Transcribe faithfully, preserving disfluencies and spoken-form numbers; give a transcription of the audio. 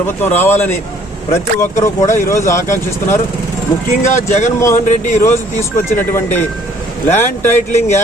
ప్రభుత్వం రావాలని ప్రతి ఒక్కరూ కూడా ఈరోజు ఆకాంక్షిస్తున్నారు. ముఖ్యంగా జగన్మోహన్ రెడ్డి ఈరోజు తీసుకొచ్చినటువంటి ల్యాండ్ టైటిలింగ్.